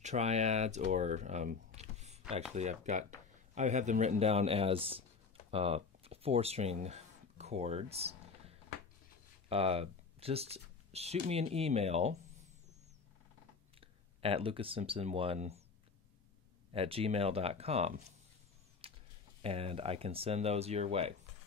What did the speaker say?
triads, or actually I have them written down as four-string chords, just shoot me an email at lucassimpson1@gmail.com and I can send those your way.